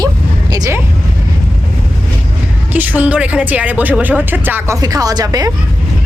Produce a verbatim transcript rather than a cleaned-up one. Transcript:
এই যে কি সুন্দর, এখানে চেয়ারে বসে বসে হচ্ছে চা কফি খাওয়া যাবে।